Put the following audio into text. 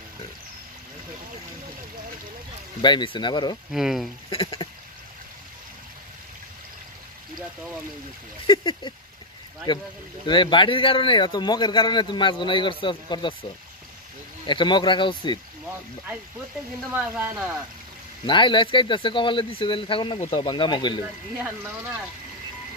By মিছে না আবারও। হুম। তুমি বাড়ির কারণে অত মগের কারণে তুমি মাছ গোনাই করতেছ, একটা মগ রাখা উচিত। প্রত্যেক দিন তো মাছ হয় না। নাই লস খাইতেছে, কপালে দিছে, তাহলে থাকুন না কোথাও ভাঙ্গা মগ হইলে। না।